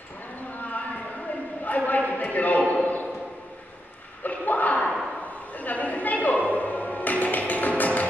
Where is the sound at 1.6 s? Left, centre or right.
Left.